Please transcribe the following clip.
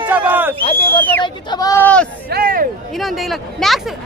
Happy birthday Kichcha boss. ಇನ್ನೊಂದು dialogue Max.